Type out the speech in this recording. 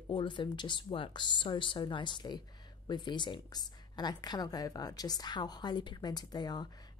All of them just work so, so nicely with these inks, and I cannot go over just how highly pigmented they are.